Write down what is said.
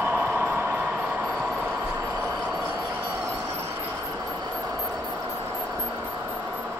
(no speech)